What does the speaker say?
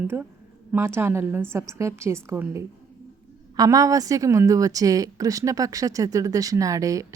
మా ఛానల్ను సబ్స్క్రైబ్ చేసుకోండి. అమావాస్యకి ముందు వచ్చే కృష్ణపక్ష చతుర్దశి నాడే.